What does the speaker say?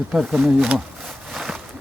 Тепер ми його.